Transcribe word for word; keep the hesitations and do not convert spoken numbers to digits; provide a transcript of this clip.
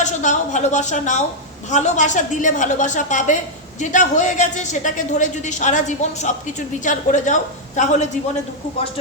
দাও, ভালোবাসা নাও, ভালোবাসা দিলে ভালোবাসা পাবে। যেটা হয়ে গেছে সেটাকে ধরে যদি সারা জীবন সব কিছুর বিচার করে যাও, তাহলে জীবনে দুঃখ কষ্ট।